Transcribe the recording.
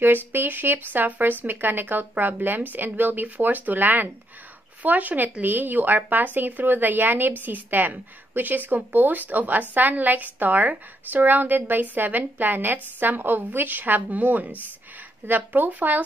Your spaceship suffers mechanical problems and will be forced to land. Fortunately, you are passing through the Yanib system, which is composed of a sun-like star surrounded by 7 planets, some of which have moons. The profile